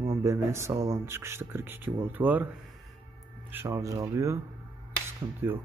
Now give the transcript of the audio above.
Ama BMS sağlam, çıkışta 42 volt var. Şarj alıyor. Sıkıntı yok.